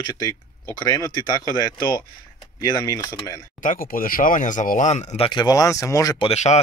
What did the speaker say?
Hoćete i okrenuti, tako da je to jedan minus od mene. Tako podešavanja za volan, dakle volan se može podešavati.